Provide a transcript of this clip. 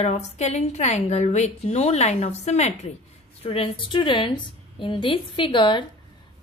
Of scalene triangle with no line of symmetry. Students, in this figure,